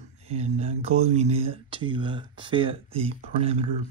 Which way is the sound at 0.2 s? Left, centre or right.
Centre.